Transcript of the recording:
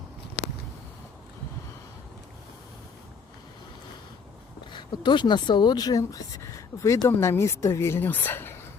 Отож, насолоджуємось видом на місто Вільнюс.